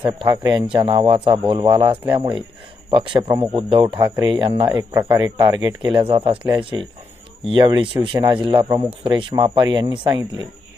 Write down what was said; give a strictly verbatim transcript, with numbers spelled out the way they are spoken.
ठाकरे यांच्या नावाचा बोलबाला असल्यामुळे पक्षप्रमुख उद्धव ठाकरे यांना एक प्रकारे टार्गेट केल्या जात असल्याचे यावेळी शिवसेना जिल्हाप्रमुख सुरेश मापारी यांनी सांगितले.